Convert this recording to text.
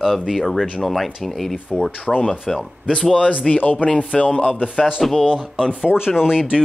Of the original 1984 Troma film. This was the opening film of the festival. Unfortunately, due